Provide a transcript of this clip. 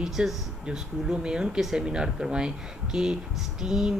Teachers जो स्कूलों में उनके सेमिनार करवाएं कि स्टीम।